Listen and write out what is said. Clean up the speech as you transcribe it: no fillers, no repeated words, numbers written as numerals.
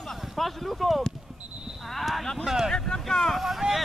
Patrz drugą!